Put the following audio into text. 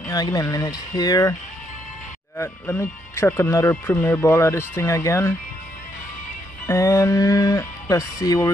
Yeah, give me a minute here. Let me check another Premier Ball at this thing again. And let's see what we're